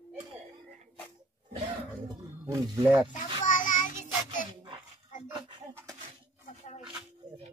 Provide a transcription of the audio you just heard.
Full black.